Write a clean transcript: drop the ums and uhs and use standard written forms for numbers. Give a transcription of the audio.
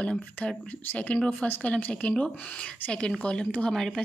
Third, second row first column, second row second column. तो हमारे पास।